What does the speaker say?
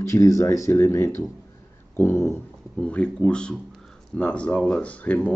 Utilizar esse elemento como um recurso nas aulas remotas.